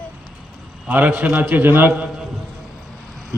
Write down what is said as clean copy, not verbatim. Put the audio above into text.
आरक्षणाचे जनक.